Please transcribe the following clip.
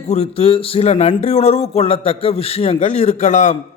குறித்து சில நன்றியுணர்வு கொள்ளத்தக்க விஷயங்கள் இருக்கலாம்.